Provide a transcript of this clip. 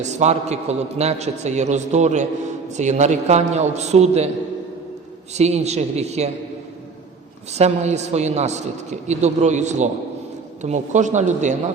Сварки, колотнечі, це є роздори, це є нарікання, обсуди, всі інші гріхи. Все має свої наслідки, і добро, і зло. Тому кожна людина,